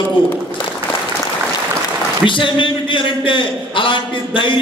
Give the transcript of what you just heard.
విషయం ఏమిటి అని అంటే అలాంటి ధైర్యం.